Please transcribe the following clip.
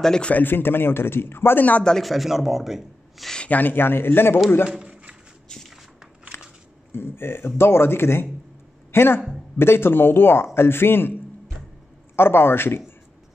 عليك في 2038، وبعدين نعدي عليك في 2044. يعني اللي أنا بقوله ده، الدورة دي كده اهي، هنا بداية الموضوع 2024.